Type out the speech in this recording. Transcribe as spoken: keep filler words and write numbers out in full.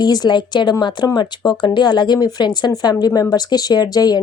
Please like చేయడం మాత్రం మర్చిపోకండి. అలాగే మీ friends and family మెంబర్స్కి షేర్ చేయండి.